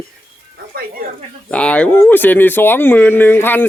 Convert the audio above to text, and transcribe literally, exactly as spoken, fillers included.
ตายอู้เสียนี่สองหมื่นหนึ่งพัน